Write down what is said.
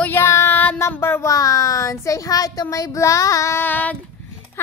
Kuya number one, say hi to my vlog.